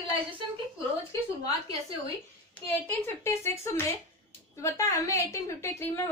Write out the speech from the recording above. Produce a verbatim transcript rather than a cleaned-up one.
Civilisation की खोज की शुरुआत कैसे हुई कि अठारह सौ छप्पन में, पता है हमें अठारह सौ तिरेपन में।